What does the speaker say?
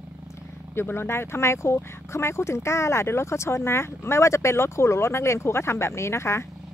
อยู่บนรถได้ทำไมครูถึงกล้าล่ะเดี๋ยวรถเขาชนนะ ไม่ว่าจะเป็นรถครูหรือรถนักเรียนครูก็ทำแบบนี้นะคะ